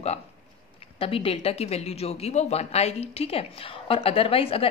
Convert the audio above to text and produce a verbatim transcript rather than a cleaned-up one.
तभी डेल्टा की वैल्यू जो होगी वो वन आएगी, ठीक है। और अदरवाइज अगर।